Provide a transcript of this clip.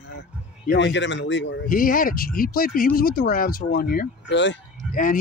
You know, get him in the league already. He played. He was with the Rams for 1 year. Really? And